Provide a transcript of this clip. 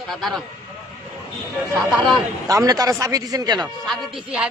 সাধারণ সাধারণ। তা আপনি তারা চাবি দিছেন কেন? চাবি দিছি।